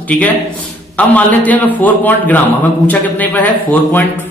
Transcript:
ठीक है, अब मान लेते हैं अगर 4 ग्राम, हमें पूछा कितने पे है, 4.